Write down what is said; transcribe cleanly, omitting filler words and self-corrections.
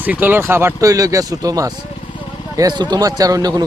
চিতলর খাবারটা হইল গিয়া ছোটো মাছ, এ ছোটো মাছ ছাড়া অন্য কোনো।